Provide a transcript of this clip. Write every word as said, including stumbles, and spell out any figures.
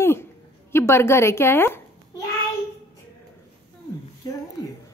ये बर्गर है, क्या है? क्या है ये?